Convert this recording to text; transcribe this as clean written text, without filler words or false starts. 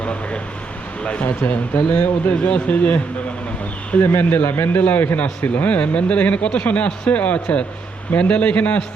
আচ্ছা, তাহলে ওদের গাছ এই যে ম্যান্ডেলা এখানে আসছিল। হ্যাঁ, ম্যান্ডেলা এখানে কত সনে আসছে? আচ্ছা, ম্যান্ডেলা এখানে আসছে।